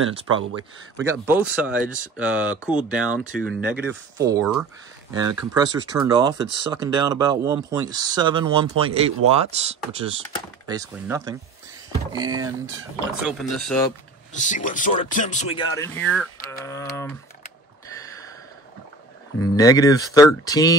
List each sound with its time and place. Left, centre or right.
0.0 s speech: right
1.0 s speech: centre
12.6 s speech: centre
14.3 s speech: left
19.4 s speech: centre